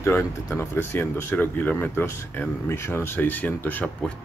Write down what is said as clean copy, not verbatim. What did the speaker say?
Citroën te están ofreciendo 0 kilómetros en 1.600.000 ya puesto.